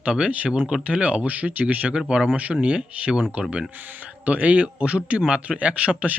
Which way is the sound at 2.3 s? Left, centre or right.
Right.